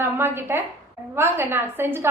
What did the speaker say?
அம்மா கிட்ட. வாங்க நான் செஞ்சு.